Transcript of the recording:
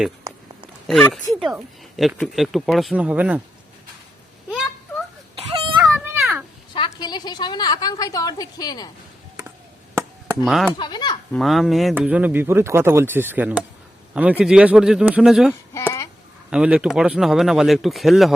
এই খাচ্ছি তো। একটু একটু পড়াশোনা হবে না? একটু খেয়ে হবে না। শাক খেলে শেষ হবে না, আকাঙ্ক্ষাই তো অর্ধেক খেয়ে নেয়। মা হবে না। মা মেয়ে দুজনে বিপরীত কথা বলছিস কেন? আমি কি জিজ্ঞেস করছি তুমি শুনেছো? হ্যাঁ। আমি বলি একটু পড়াশোনা হবে না, বলে একটু খেললে হবে।